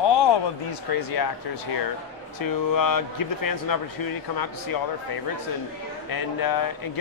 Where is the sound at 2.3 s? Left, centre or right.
Left.